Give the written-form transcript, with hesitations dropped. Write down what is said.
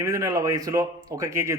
8 నెలల వయసులో 1 కేజీ.